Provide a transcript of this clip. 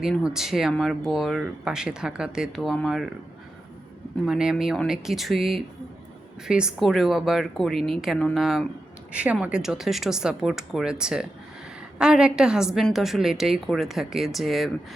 দিন হচ্ছে আমার বর পাশে থাকাতে তো আমার মানে আমি অনেক কিছুই ফেস করেও আবার করিনি, কেননা সে আমাকে যথেষ্ট সাপোর্ট করেছে। আর একটা হাজব্যান্ড তো আসলে এটাই করে থাকে যে।